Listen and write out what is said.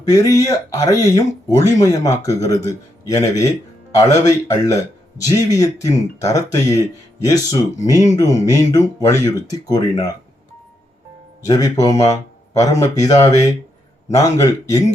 பெரிய அறையையும் ஒளிமயமாக்குகிறது. எனவே அளவை அல்ல, ஜீவியத்தின் தரத்தையே இயேசு மீண்டும் மீண்டும் வலியுறுத்தி கூறினார். ஜெபிப்போமா? பரமபிதாவே, நாங்கள் எங்கே